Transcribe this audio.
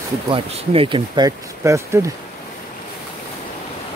Look like snake infested.